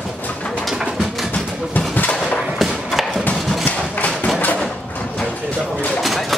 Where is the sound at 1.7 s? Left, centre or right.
Left.